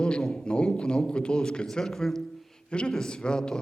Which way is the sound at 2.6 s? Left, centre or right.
Left.